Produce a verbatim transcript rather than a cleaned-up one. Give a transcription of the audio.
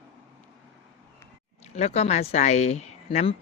แล้วก็มาใส่น้ำ